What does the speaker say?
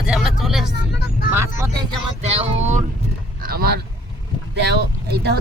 আমরা চলে এসেছি মাঝপথে। এই যে আমার দেওর, আমার দেও, এটা।